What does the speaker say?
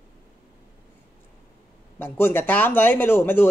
บางคนก็ถามไว้ไม่รู้